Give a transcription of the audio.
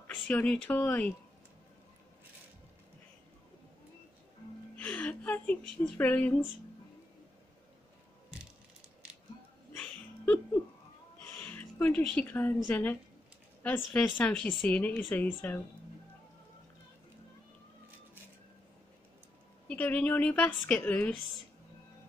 Your new toy. I think she's brilliant. I wonder if she climbs in it. That's the first time she's seen it, you see, so. You going in your new basket, Luce?